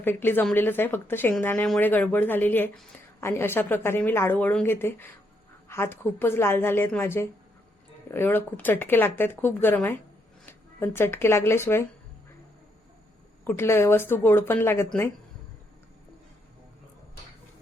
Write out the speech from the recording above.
Perfectly जमलेलंच आहे, फक्त शेंगदाण्यामुळे गडबड झालेली आहे. आणि अशा प्रकारे मी लाडू वळून घेते. हात खूपच लाल झाले आहेत माझे, एवढं खूप चटके लागत आहेत, खूप गरम आहे, पण चटके लागल्याशिवाय कुठलं वस्तू गोड पण लागत नाही.